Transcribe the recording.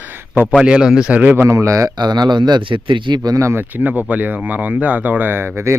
பப்பாளியால் வந்து சர்வே பண்ண முடியல. அதனால் வந்து அது செத்துருச்சு. இப்போ வந்து நம்ம சின்ன பப்பாளி மரம் வந்து அதோட விதையில.